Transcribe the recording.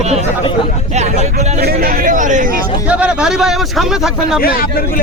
এবারে ভারী ভাই, আমার সামনে থাকবেন না আপনি।